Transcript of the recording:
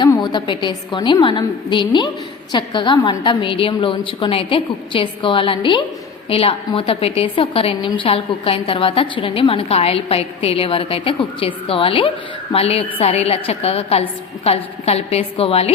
మూత పెట్టేసుకొని మనం దీన్ని చక్కగా మంట మీడియంలో ఉంచుకొని అయితే కుక్ చేసుకోవాలండి. ఇలా మూత పెట్టేసి ఒక 2 నిమిషాలు కుక్ అయిన తర్వాత చూడండి, మనకు ఆయిల్ పైకి తేలే వరకు అయితే కుక్ చేసుకోవాలి. మళ్ళీ ఒకసారి ఇలా చక్కగా కలిపేసుకోవాలి.